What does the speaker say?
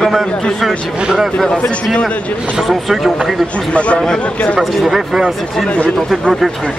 Quand même, tous ceux qui voudraient faire un sit-in, ce sont ceux qui ont pris des coups ce matin. C'est parce qu'ils avaient fait un sit-in, ils avaient tenté de bloquer le truc.